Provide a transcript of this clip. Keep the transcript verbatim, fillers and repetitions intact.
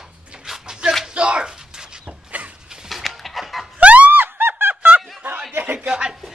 Start! Oh, God.